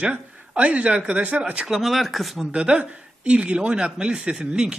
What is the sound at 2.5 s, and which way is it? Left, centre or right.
Speech, right.